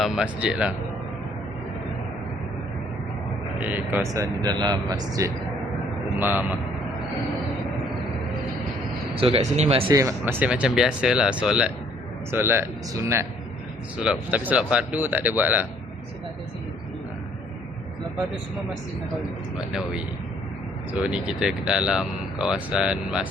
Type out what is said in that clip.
Masjid lah. Okay, kawasan di dalam Masjid Umamah. So kat sini masih masih macam biasa lah, solat solat sunat, solat, tapi solat fardu tak ada buat lah. Sunat di sini. Solat fardu semua Masjid Nabawi. Masjid Nabawi. So ni kita ke dalam kawasan masjid.